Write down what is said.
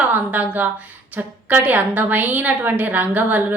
అందంగా చక్కటి అందమైనటువంటి రంగవల్లులు.